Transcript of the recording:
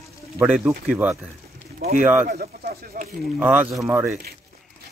बड़े दुख की बात है कि आज हमारे।